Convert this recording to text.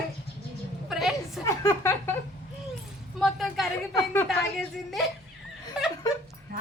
Friends, మొత్తం కరిగిపోయింది, తాగేసింది.